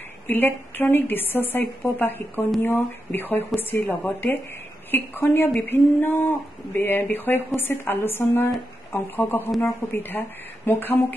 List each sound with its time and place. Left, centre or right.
0.3 s a woman's voice: left